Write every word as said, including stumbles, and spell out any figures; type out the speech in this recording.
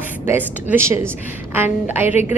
Best wishes, and I regret.